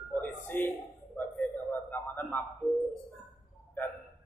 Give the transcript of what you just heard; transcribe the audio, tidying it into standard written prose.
Polisi sebagai kawal keamanan mampu dan.